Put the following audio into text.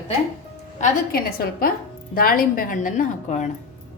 ಅದಕ್ಕೇ ಸ್ವಲ್ಪ ದಾಳಿಂಬೆ ಹಣ್ಣನ್ನು ಹಾಕೋಣ.